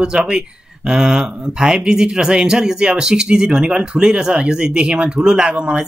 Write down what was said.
सबै 5 डिजिट रहेछ एन्सर। यो चाहिँ अब 6 डिजिट भनेको अलिक ठुलै रहेछ। यो चाहिँ देखेँ मैले, ठुलो लाग्यो मलाई।